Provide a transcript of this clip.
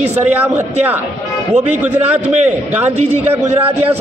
सरेआम हत्या, वो भी गुजरात में, गांधी जी का गुजरात या।